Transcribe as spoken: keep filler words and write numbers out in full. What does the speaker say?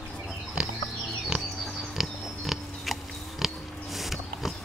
(no speech)